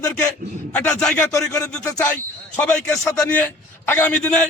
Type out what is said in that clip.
একটা জায়গা তৈরি করে দিতে চাই সবাইকে সাথে নিয়ে আগামী দিনে।